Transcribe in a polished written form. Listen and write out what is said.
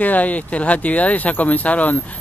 Las actividades ya comenzaron.